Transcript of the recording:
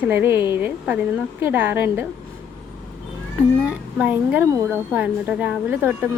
ചിലർ 7, 11 ഇടാറുണ്ട്. ഇന്ന് ഭയങ്കര മൂഡ് ഓഫ് ആയിരുന്നു കേട്ടോ. രാവിലെ തൊട്ട്.